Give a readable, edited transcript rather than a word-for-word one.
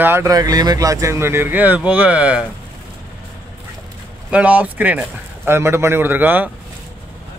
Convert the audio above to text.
Heart ட்ராக்லேயுமே cloth change பண்ணியிருக்கு. அது போக மேலே ஆஃப் ஸ்க்ரீனு அது மட்டும் பண்ணி கொடுத்துருக்கோம்.